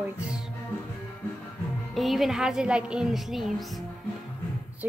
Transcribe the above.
It even has it like in the sleeves. So.